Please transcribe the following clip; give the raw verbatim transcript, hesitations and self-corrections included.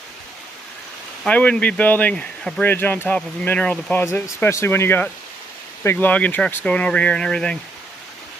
I wouldn't be building a bridge on top of a mineral deposit, especially when you got big logging trucks going over here and everything.